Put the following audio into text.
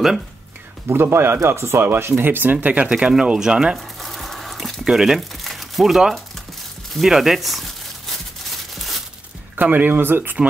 Burada bayağı bir aksesuar var. Şimdi hepsinin teker teker ne olacağını görelim. Burada bir adet kameramızı tutma.